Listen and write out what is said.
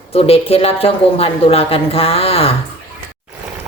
สูตรเด็ดเคล็ดลับช่องคมพันตุลากันค่ะ